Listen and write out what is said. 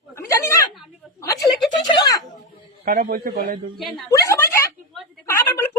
আমি জানি না, আমার ছেলে কিছুই ছিল না। কারা বলছে গলায় দড়ি? পুলিশে বলছে, আবার বলে।